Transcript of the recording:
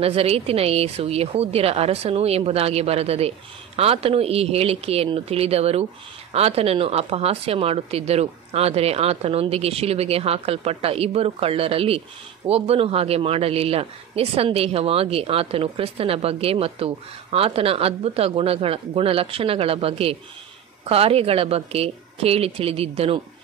ನಜರೇತಿನ ಯೇಸು ಯೆಹೂದ್ಯರ ಅರಸನು ಎಂಬುದಾಗಿ ಬರೆದದೆ. ಆತನು ಈ ಹೇಳಿಕೆಯನ್ನು ತಿಳಿದವರು ಆತನನ್ನು ಅಪಹಾಸ್ಯ ಮಾಡುತ್ತಿದ್ದರು. ಆದರೆ ಆತನೊಂದಿಗೆ ಶಿಲುಬೆಗೆ ಹಾಕಲ್ಪಟ್ಟ ಇಬ್ಬರು ಕಳ್ಳರಲ್ಲಿ ಒಬ್ಬನು ಹಾಗೆ ಮಾಡಲಿಲ್ಲ. ನಿಸ್ಸಂದೇಹವಾಗಿ ಆತನು ಕ್ರಿಸ್ತನ ಬಗ್ಗೆ ಮತ್ತು ಆತನ ಅದ್ಭುತ ಗುಣಲಕ್ಷಣಗಳ ಬಗ್ಗೆ, ಕಾರ್ಯಗಳ ಬಗ್ಗೆ ಕೇಳಿ ತಿಳಿದಿದ್ದನು.